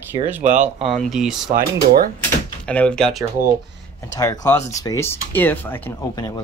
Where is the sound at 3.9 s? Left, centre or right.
Centre.